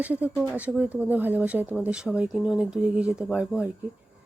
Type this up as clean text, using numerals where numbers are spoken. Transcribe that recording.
পাশে থেকো, আশা করি তোমাদের ভালোবাসায় তোমাদের সবাইকে নিয়ে অনেক দূরে এগিয়ে যেতে পারবো আর কি।